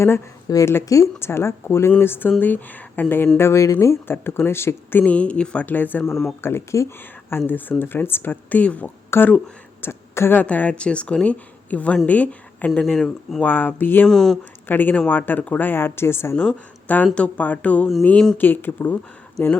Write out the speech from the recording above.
వేర్లకి చాలా కూలింగ్ని ఇస్తుంది అండ్ ఎండ వేడిని తట్టుకునే శక్తిని ఈ ఫర్టిలైజర్ మన మొక్కలకి అందిస్తుంది ఫ్రెండ్స్. ప్రతి ఒక్కరూ చక్కగా తయారు చేసుకొని ఇవ్వండి. అండ్ నేను బియ్యము కడిగిన వాటర్ కూడా యాడ్ చేశాను. దాంతోపాటు నీమ్ కేక్ ఇప్పుడు నేను.